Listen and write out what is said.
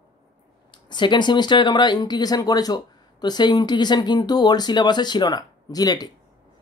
Second সেমিস্টারে তোমরা integration করেছো, তো সেই ইন্টিগ্রেশন কিন্তু ওল্ড সিলেবাসে ছিল না জিলেটে।